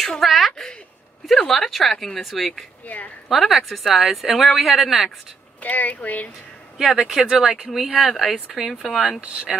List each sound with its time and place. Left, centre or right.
0.2 s speech: centre
0.5 s a sound: centre
1.5 s speech: centre
5.6 s speech: left
6.8 s speech: centre
9.2 s speech: right